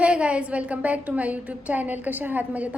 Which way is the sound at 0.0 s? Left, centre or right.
Centre.